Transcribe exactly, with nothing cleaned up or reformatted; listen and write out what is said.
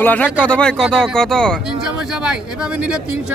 মূলা শাক কত ভাই? কত কত? তিনশো পয়সা ভাই, এভাবে নিলে তিনশো।